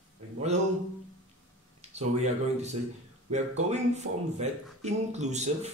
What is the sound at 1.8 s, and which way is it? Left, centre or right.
Speech, centre.